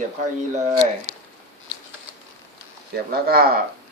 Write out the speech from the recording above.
ยบเข้าอย่างนี้เลย เสียบแล้วก็